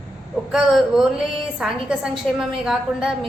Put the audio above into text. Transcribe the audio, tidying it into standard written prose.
ఒక్క ఓన్లీ సాంఘిక సంక్షేమమే కాకుండా.